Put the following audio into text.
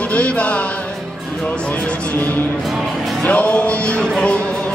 Divine, you're 16, you're beautiful.